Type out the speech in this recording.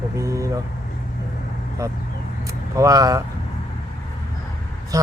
บ่มีเนาะ ครับ เพราะว่า